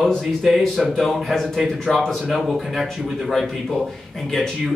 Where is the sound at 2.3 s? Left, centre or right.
Centre.